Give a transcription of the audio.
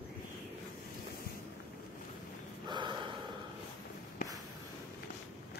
(no speech)